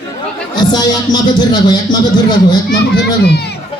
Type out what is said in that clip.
আচ্ছা, এক মাপে ধরে রাখো, এক মাপে ধরে রাখো, এক মাপে ধরে রাখো।